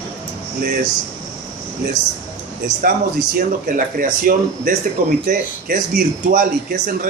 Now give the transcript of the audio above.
Les estamos diciendo que la creación de este comité, que es virtual y que es en redes